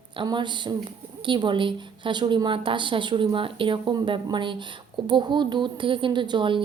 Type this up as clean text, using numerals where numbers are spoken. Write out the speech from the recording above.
আমার কী বলে শাশুড়ি মা, তার শাশুড়ি মা, এরকম মানে বহু দূর থেকে কিন্তু জল।